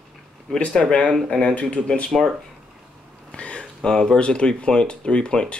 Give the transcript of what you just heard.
We just ran an AnTuTu benchmark, version 3.3.2.